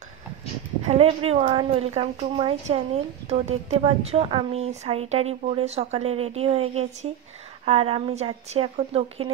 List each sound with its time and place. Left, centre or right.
0.8 s speech: right